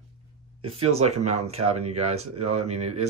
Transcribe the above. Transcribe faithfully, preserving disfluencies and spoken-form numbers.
It feels like a mountain cabin, you guys. I mean, it is.